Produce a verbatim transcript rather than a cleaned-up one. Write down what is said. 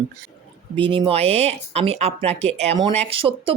বিনিময়ে আমি আপনাকে এমন এক সত্য।